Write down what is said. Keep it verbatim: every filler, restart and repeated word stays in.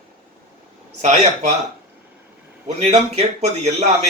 சாயப்பா, உன்னிடம் கேட்பது எல்லாமே.